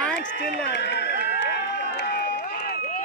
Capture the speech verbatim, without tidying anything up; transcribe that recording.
Still.